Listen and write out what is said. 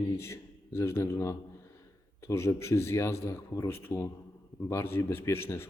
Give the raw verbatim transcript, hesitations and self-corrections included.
Ze względu na to, że przy zjazdach po prostu bardziej bezpieczne są.